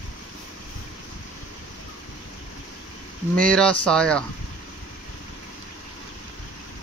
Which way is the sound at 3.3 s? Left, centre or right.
Centre.